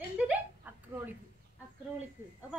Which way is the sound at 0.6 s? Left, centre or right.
Centre.